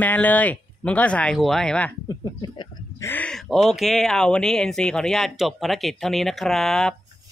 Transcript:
แมนเลย มึงก็สายหัวเห็นป่ะ โอเค เอาวันนี้ NC ขออนุญาตจบภารกิจเท่านี้นะครับ